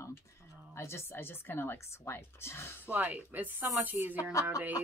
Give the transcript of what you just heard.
I just kind of like swiped. Swipe. It's so much easier nowadays.